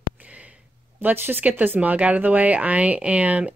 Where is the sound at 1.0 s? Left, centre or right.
Right.